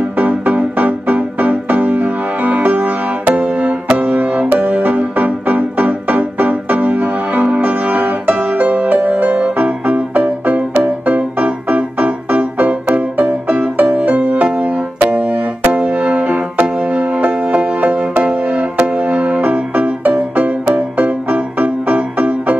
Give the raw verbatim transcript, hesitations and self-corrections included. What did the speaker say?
(no speech)